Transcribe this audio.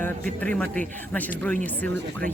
Підтримати наші Збройні Сили України.